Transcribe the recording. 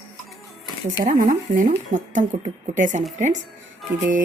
చూసారా, నేను మొత్తం కుట్టేశాను ఫ్రెండ్స్. ఇదే.